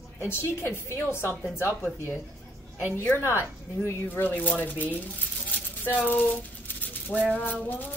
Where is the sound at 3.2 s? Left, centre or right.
Left.